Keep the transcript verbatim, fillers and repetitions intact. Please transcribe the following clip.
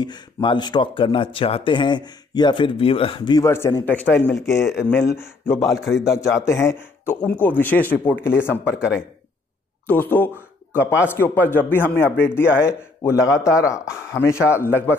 माल stock करना चाहते हैं या फिर वीवर्स यानी टेक्सटाइल मिल के मिल जो माल खरीदना चाहते हैं तो उनको विशेष रिपोर्ट के लिए संपर्क करें। दोस्तों, कपास के ऊपर जब भी हमने अपडेट दिया है वो लगातार हमेशा लगभग।